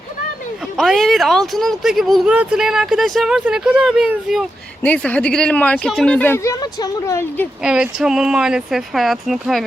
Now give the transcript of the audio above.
Ay evet, Altınoluk'taki bulguru hatırlayan arkadaşlar varsa ne kadar benziyor. Neyse hadi girelim marketimize. Çamura benziyor ama çamur öldü. Evet, Çamur maalesef hayatını kaybetti.